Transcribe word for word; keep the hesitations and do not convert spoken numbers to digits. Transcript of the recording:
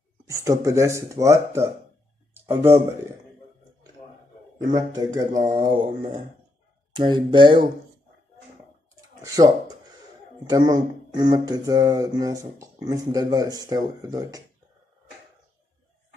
sto pedeset vata, ali dobar je. Imate ga na ovome, na eBayu shop. I tamo imate za, ne znam, mislim da je dvadeset eura dođe.